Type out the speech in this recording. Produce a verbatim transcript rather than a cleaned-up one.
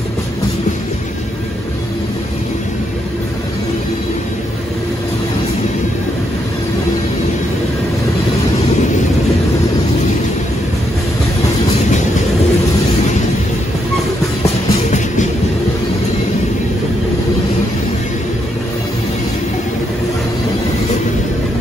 (no speech)